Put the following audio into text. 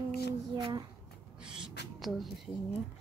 Что за фигня?